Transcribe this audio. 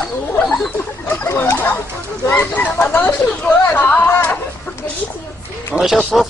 Она сейчас.